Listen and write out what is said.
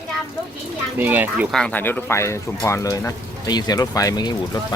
นี่ไงอยู่ข้างสถานีรถไฟชุมพรเลยนะได้ยินเสียงรถไฟเมื่อกี้หวูดรถไฟ